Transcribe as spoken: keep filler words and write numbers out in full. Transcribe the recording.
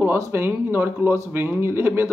O Loss vem e na hora que o Loss vem, ele arrebenta.